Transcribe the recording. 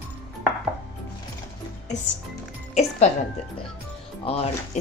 इस पर रख देते हैं और।